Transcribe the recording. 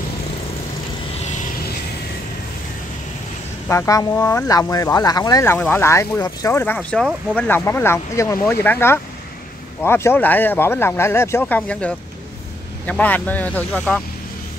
Bà con mua bánh lòng thì bỏ lại, không có lấy lòng thì bỏ lại, mua hộp số thì bán hộp số, mua bánh lòng bán bánh lòng, nói chung là mua gì bán đó. Bỏ hộp số lại, bỏ bánh lòng lại, lấy hộp số không vẫn được. Nhận bảo hành thường cho bà con.